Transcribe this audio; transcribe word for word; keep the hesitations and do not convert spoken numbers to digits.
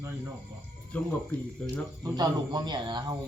น้อยนอกบ่ จงบ่ปีเลยเนาะ ทุกเจ้าลูกมาเมียนะเฮา